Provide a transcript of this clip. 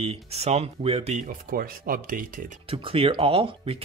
sum will be, of course, updated. To clear all, we